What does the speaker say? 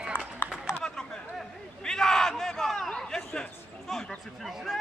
Lewa trochę! Milan, lewa! Jeszcze! Stój!